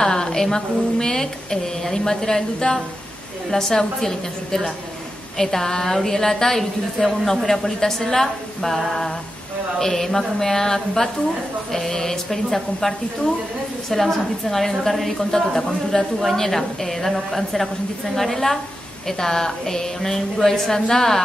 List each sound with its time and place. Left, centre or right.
0.0 s a woman's voice: left